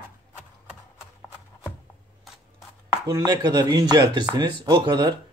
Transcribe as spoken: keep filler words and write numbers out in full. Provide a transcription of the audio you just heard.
Bunu ne kadar inceltirseniz o kadar.